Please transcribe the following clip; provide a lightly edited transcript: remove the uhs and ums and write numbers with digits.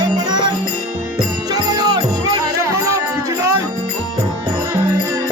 चला या शिवशंभोला पूजिलाय.